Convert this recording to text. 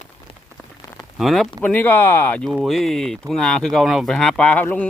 เอานะครับวันนี้ก็อยู่ที่ทุ่งนาคือเก่านะไปหาปลาครับลง